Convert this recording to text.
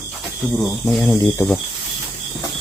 Ito bro. May ano dito ba?